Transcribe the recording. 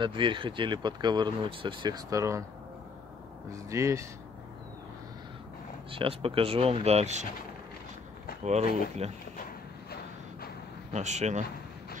На дверь хотели подковырнуть со всех сторон. Здесь. Сейчас покажу вам дальше. Ворует ли машина.